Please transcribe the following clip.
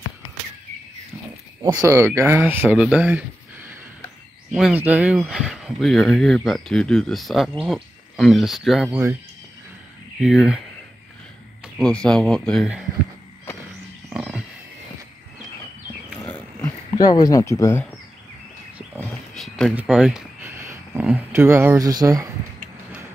What's up, guys? So today, Wednesday, we are here about to do the sidewalk. I mean this driveway here, a little sidewalk there. Driveway's not too bad. So should take us probably 2 hours or so.